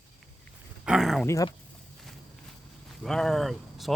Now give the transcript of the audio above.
อ้าวนี่ครับ ว้าว